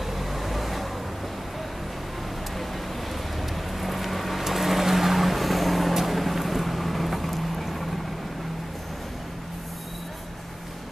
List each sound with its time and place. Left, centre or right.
0.2 s vehicle: centre
3.8 s vehicle: centre